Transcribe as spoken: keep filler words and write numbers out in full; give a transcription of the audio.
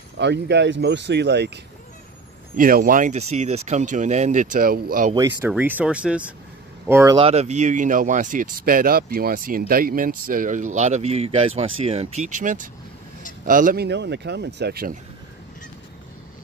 Are you guys mostly like, you know, wanting to see this come to an end? It's a, a waste of resources. Or a lot of you, you know, wanna see it sped up. You wanna see indictments. A lot of you, you guys wanna see an impeachment. Uh, let me know in the comment section.